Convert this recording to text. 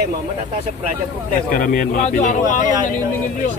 Matataas ang presyo, problema. Mas karamihan mga Pinoy. Araw-araw naniningil yun.